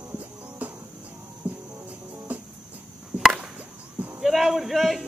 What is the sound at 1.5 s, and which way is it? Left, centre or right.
Music, right.